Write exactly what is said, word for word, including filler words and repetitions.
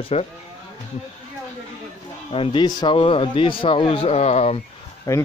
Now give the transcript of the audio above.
Sir. And this house, this house um, in.